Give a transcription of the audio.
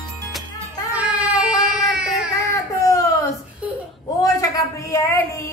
Natal, amanteigados! Hoje a Gabriele